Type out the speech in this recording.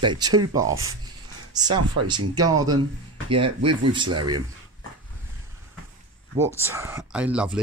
Bed, 2 bath, south facing garden, yeah, with roof solarium. What a lovely